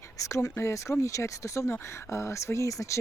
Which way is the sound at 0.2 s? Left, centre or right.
Left.